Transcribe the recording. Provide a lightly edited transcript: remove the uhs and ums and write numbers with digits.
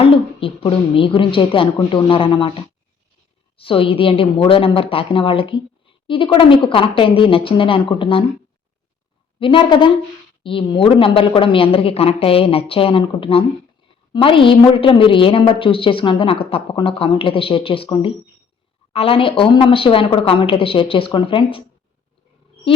వాళ్ళు ఇప్పుడు మీ గురించి అయితే అనుకుంటూ ఉన్నారన్నమాట. సో ఇది అండి మూడో నెంబర్ తాకిన వాళ్ళకి. ఇది కూడా మీకు కనెక్ట్ అయింది, నచ్చిందని అనుకుంటున్నాను. విన్నారు కదా, ఈ మూడు నెంబర్లు కూడా మీ అందరికీ కనెక్ట్ అయ్యాయి, నచ్చాయని అనుకుంటున్నాను. మరి ఈ మూడిట్లో మీరు ఏ నెంబర్ చూస్ చేసుకున్నందో నాకు తప్పకుండా కామెంట్లు అయితే షేర్ చేసుకోండి. అలానే ఓం నమ శివాయని కూడా కామెంట్లు అయితే షేర్ చేసుకోండి ఫ్రెండ్స్. ఈ